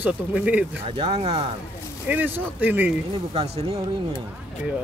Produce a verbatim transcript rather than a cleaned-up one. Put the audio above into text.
Satu menit. Nah, jangan. Ini shot ini. Ini bukan senior ini. Iya.